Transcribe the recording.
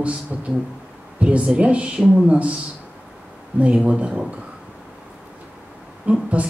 Господу, презрящему нас на его дорогах. Ну,